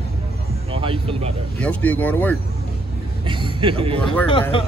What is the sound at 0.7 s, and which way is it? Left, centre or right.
Speech, right.